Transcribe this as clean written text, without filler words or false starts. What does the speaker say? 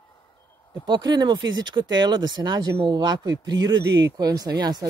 Da pokrenemo fizičko telo, da se nađemo u ovakvoj prirodi kojom sam ja sad.